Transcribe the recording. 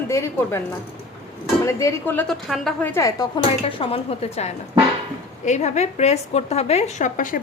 দেরি করবেন না, মানে দেরি করলে তো ঠান্ডা হয়ে যায়, তখন আর এটা সমান হতে চায় না। এইভাবে প্রেস করতে হবে সব পাশে।